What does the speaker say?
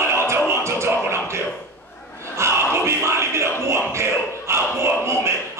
Wataua mtoto wako na mkeo. Hawakupi mali bila kuua mkeo au kuua mume.